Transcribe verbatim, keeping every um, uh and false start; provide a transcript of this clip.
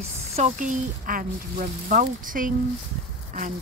Soggy and revolting and